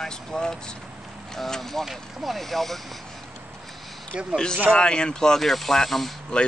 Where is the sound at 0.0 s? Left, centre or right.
Centre.